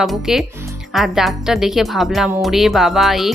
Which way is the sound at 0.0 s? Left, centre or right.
Centre.